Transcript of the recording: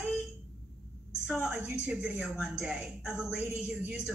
Saw a YouTube video one day of a lady who used a